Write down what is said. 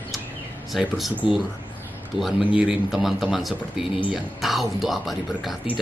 Saya bersyukur Tuhan mengirim teman-teman seperti ini yang tahu untuk apa diberkati.